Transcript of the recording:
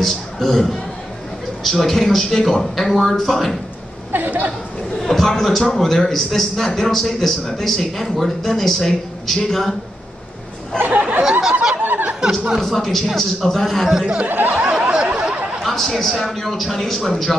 Ugh. So like, hey, how's your day going? N-word, fine. A popular term over there is this and that. They don't say this and that. They say N-word, then they say jigga. Which, what are the fucking chances of that happening? I'm seeing 7-year-old Chinese women drop.